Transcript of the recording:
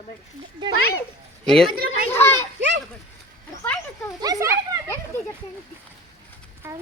ఏ.